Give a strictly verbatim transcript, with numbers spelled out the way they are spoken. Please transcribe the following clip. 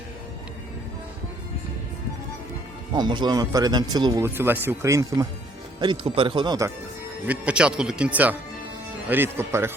О, можливо, ми перейдемо цілу вулицю Лесі Українки. Ми рідко переходимо, ну так, від початку до кінця рідко переходимо.